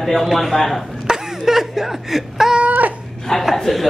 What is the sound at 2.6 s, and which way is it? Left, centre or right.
Wail, right.